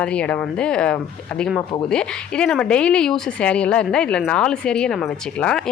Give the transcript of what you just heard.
இடம் வந்து அதிகமாக போகுது. இதே நம்ம டெய்லி யூஸ் சேரீயெல்லாம் இருந்தால் இதில் 4 சேரீயை நம்ம வச்சுக்கலாம்.